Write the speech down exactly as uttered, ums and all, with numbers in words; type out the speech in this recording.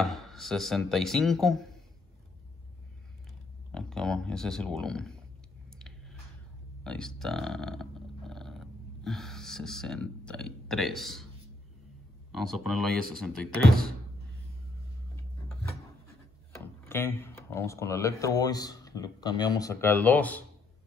sesenta y cinco. Acá va, ese es el volumen. Ahí está sesenta y tres. Vamos a ponerlo ahí a sesenta y tres. Ok, vamos con la Electro Voice. Le cambiamos acá al dos.